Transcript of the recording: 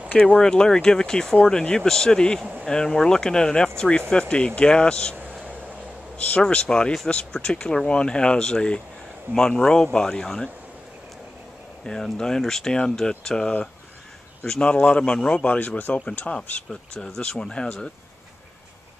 Okay, we're at Larry Gewecke Ford in Yuba City, and we're looking at an F-350 gas service body. This particular one has a Monroe body on it, and I understand that there's not a lot of Monroe bodies with open tops, but this one has it.